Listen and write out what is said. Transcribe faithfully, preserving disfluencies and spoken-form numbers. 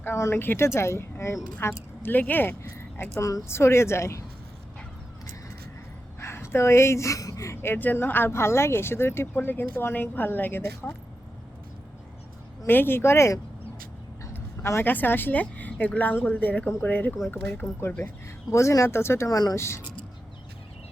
কারণ ঘেটে যায়, হাত লেগে একদম ছড়িয়ে যায়। তো এই এর জন্য আর ভাল লাগে সিঁদুরের টিপ পরলে কিন্তু অনেক ভাল লাগে। দেখো মেয়ে কি করে আমার কাছে আসলে এগুলো আঙ্গুল দিয়ে এরকম করে এরকম এরকম এরকম করবে, বোঝে না তো ছোটো মানুষ।